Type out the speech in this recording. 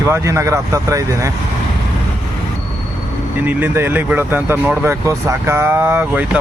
ಶಿವಾಜಿನಗರ ಹತ್ತತ್ರ ಇದ್ದೀನಿ. ಇನ್ನು ಇಲ್ಲಿಂದ ಎಲ್ಲಿಗೆ ಬೀಳುತ್ತೆ ಅಂತ ನೋಡಬೇಕು. ಸಾಕಾಗೋಯ್ತಪ್ಪ.